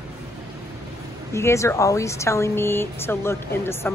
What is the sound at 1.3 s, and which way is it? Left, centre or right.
Speech, centre.